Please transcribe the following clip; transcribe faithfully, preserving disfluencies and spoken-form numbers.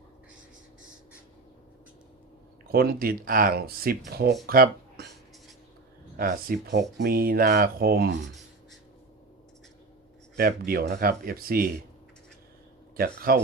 คนติดอ่าง สิบหก ครับ อ่า สิบหก มีนาคม แป๊บเดียวนะครับ FC จะเข้า